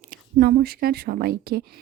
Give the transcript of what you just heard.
নমস্কার সবাইকে।